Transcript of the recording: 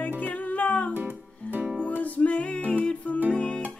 Love was made for me.